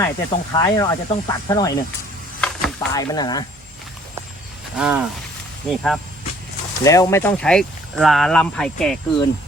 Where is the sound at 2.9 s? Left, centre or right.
Centre.